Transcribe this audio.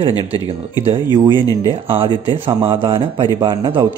തിരഞ്ഞെടുത്തിരിക്കുന്നത്. ഇത് UNന്റെ ആദ്യത്തെ സമാധാന പരിപാലന ദൗത്യം.